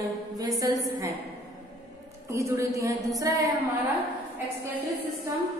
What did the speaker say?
Vessels हैं, ये जुड़ी होती हैं। दूसरा है हमारा एक्सक्रीटरी सिस्टम।